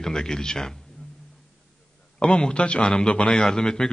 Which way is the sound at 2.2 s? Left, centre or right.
Left.